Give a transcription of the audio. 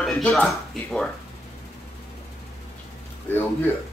Been shot before? Hell yeah.